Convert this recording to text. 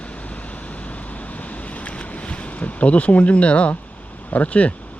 너도 소문 좀 내라. 알았지?